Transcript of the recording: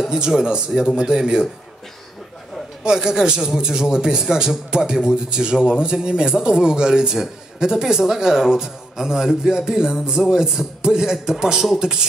Не Join Us, я думаю, Damn You. Ой, какая же сейчас будет тяжелая песня, как же папе будет тяжело, но тем не менее, зато вы угорите. Эта песня такая вот, она любвеобильная, она называется «Блядь, да пошел ты к.